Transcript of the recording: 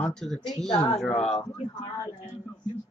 On to the team draw.